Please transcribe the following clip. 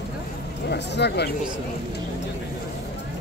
Ouais, c'est ça, quoi.